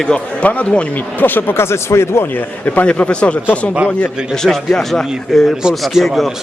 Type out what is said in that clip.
Pana dłońmi. Proszę pokazać swoje dłonie, panie profesorze. To są dłonie rzeźbiarza polskiego.